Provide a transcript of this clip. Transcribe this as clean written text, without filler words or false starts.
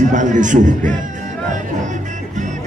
De Susque.